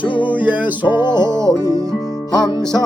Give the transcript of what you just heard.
주의 소리 항상.